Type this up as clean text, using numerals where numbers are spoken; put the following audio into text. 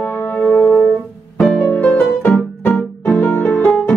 (no speech)